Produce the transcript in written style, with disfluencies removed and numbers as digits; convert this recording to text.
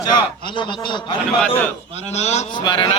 హనుమత్ హనుమత్ స్మరణాత్ స్మరణ.